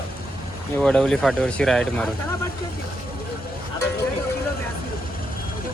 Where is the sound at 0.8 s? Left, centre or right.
Centre.